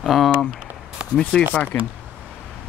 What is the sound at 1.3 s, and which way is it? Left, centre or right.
Speech, left.